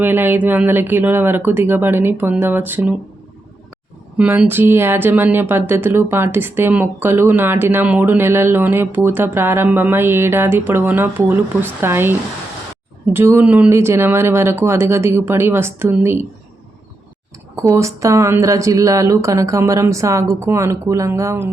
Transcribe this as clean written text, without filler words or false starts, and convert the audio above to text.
2500 కిలోల వరకు దిగుబడిని పొందవచ్చును. మంచి యాజమాన్య పద్ధతులు పాటిస్తే మొక్కలు నాటిన 3 నెలల్లోనే పూత ప్రారంభమై ఏడాది పొడవునా పూలు పూస్తాయి. జూన్ నుండి జనవరి వరకు అధిక దిగుబడి వస్తుంది. కోస్తా ఆంధ్ర జిల్లాలు కనకాంబరం సాగుకు అనుకూలంగా.